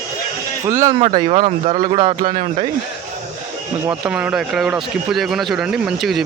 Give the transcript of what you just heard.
Full అనమాట. ఈ వారం ధరలు కూడా అట్లానే ఉంటాయి. మీకు మొత్తం కూడా ఎక్కడ కూడా స్కిప్ చేయకుండా చూడండి, మంచిగా.